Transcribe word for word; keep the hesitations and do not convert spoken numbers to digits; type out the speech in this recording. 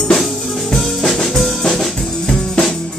(no speech)